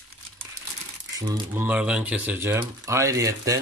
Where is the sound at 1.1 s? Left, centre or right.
Centre.